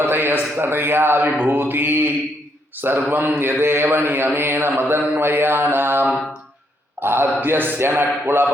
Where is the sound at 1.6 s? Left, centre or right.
Right.